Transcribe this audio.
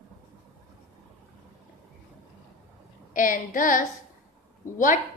And thus, what